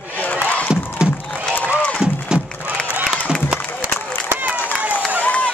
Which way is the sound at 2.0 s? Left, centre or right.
Centre.